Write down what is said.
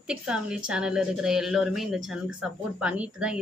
Hrithik family சேனலில் இருக்கிற எல்லோருமே இந்த சேனலுக்கு சப்போர்ட் பண்ணிட்டு தான்.